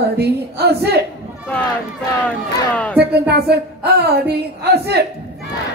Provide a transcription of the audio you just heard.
2024，赞赞赞！再更大声，2024。